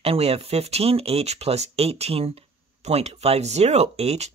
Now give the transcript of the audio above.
And we have 15h plus 18.50h.